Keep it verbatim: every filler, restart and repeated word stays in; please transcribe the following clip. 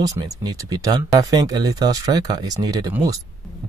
Need to be done. I think a lethal striker is needed the most.